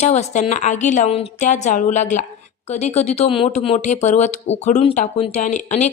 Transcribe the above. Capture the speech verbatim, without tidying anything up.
वस्त्यांना आगी लावून त्या जाळू लागला. कधीकधी तो मोठमोठे पर्वत उखडून टाकून त्याने अनेक.